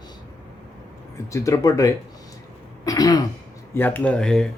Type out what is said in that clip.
चित्रपट आहे. यातलं हे.